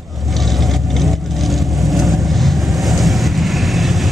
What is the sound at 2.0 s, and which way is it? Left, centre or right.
Vehicle, centre.